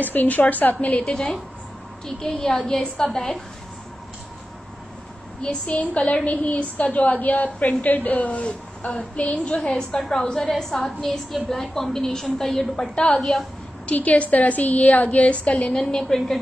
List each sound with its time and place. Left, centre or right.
0.0 s a woman's voice: left
1.0 s a woman's voice: centre
5.4 s a woman's voice: left
9.9 s a woman's voice: centre
12.9 s a woman's voice: centre
13.2 s a woman's voice: centre
13.9 s a woman's voice: left
15.7 s a woman's voice: centre